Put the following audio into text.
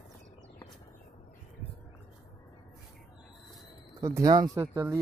तो ध्यान से चलिए।